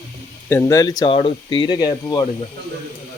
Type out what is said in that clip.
എന്തായാലും ചാടും, തീരെ ഗ്യാപ്പ് പാടില്ല.